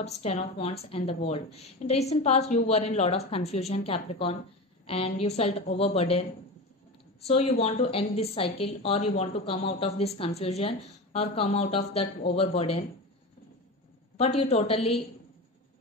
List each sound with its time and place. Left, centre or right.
0.0 s a woman's voice: left
7.2 s a woman's voice: left
14.1 s a woman's voice: left